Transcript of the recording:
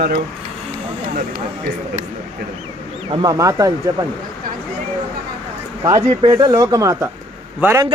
అమ్మ మాతాజీ చెప్పండి. కాజీపేట లోకమాత. వరంగల్.